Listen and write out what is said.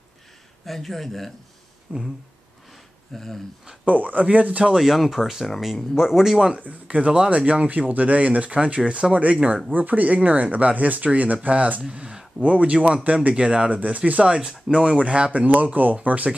I enjoyed that. Mm-hmm. But if you had to tell a young person, I mean, what do you want? Because a lot of young people today in this country are somewhat ignorant. We're pretty ignorant about history in the past. Mm-hmm. What would you want them to get out of this, besides knowing what happened local Mercer